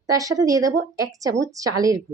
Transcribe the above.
তার সাথে দিয়ে দেবো 1 চামচ চালের গুঁড়ো।